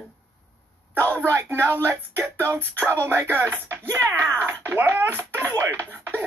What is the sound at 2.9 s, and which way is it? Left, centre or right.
Speech, right.